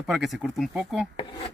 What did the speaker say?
Para que se corte un poco.